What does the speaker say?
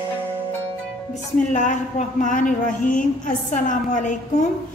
बिस्मिल्लाहिर्रहमानिर्रहीम। अस्सलाम वालेकुम।